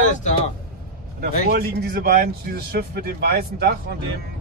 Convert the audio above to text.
Ist da. Und davor liegen diese beiden, dieses Schiff mit dem weißen Dach und dem.